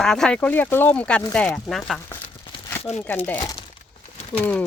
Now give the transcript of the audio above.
ษาไทยก็เรียกร่มกันแดดนะคะ ร่มกันแดด